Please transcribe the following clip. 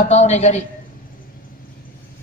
पाहुणे घरी.